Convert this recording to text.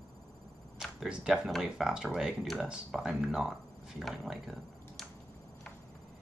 There's definitely a faster way I can do this, but I'm not feeling like it.